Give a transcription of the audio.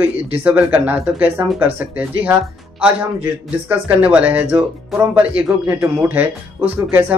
Disable करना है तो कैसे हम कर सकते हैं। जी हाँ, आज हम डिस्कस करने वाले हैं जो क्रोम पर इनकॉग्निटो मोड है उसको कैसे।